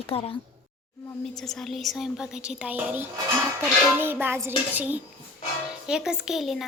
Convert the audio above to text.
करा. मम्मीचं चालू आहे स्वयंपाकाची तयारी. भाकर केली बाजरीची, एकच केली ना.